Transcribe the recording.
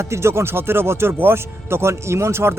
যখন 17 বছর বয়স তখন ইমন সর্দার।